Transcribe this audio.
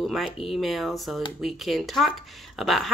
my email so we can talk about